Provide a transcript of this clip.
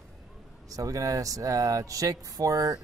So we're gonna check for